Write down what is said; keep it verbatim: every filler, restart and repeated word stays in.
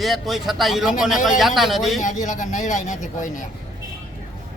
તોય છતાં એ લોકોને કઈ જાતા નથી. હજી લગન નડ્યાય નથી કોઈને.